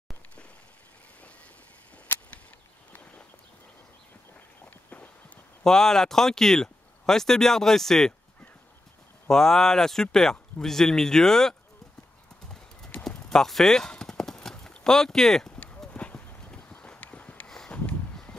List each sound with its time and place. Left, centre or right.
2.0 s a sound: left
4.8 s walk: left
5.6 s speech: centre
9.3 s speech: centre
12.9 s clip-clop: left
13.3 s clip-clop: centre
15.5 s clip-clop: left
15.9 s horse: left
17.6 s a sound: left